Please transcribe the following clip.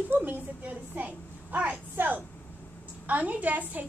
Equal means that they're the same. All right, so on your desk, take